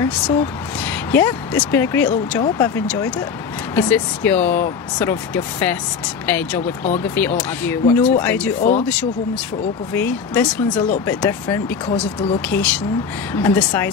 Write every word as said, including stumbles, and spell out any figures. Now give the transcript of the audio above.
So yeah, it's been a great little job. I've enjoyed it. Is this your sort of your first uh, job with Ogilvy, or have you worked with them No, I do before? All the show homes for Ogilvy. This one's a little bit different because of the location mm-hmm. and the size.